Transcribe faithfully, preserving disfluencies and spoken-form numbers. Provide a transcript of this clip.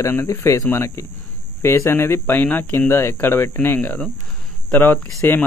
అనేది ఫేస్, మనకి ఫేస్ అనేది పైన కింద ఎక్కడ పెట్టినా ఏం కాదు. తర్వాత సేమ్.